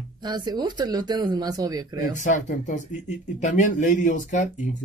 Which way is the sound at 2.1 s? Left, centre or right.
Left.